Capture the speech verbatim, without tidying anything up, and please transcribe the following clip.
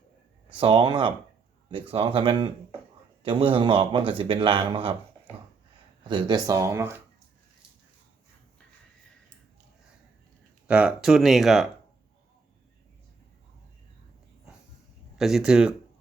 สองนะครับเลขสองถ้ามัน เจ้ามือข้างนอกมันก็สิเป็นรางเนาะครับ ถือแต่สองเนาะ ก็ชุดนี้ก็ ก็สิถือ